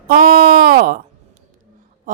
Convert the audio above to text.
অ।